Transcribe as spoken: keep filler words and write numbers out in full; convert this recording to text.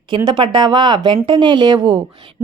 కింద పడ్డావా వెంటనే లేవు.